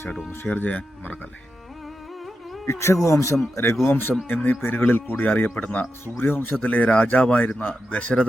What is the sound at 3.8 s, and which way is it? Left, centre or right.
A man's voice, left.